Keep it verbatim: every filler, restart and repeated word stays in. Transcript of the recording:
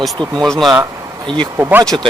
Ось тут можна їх побачити.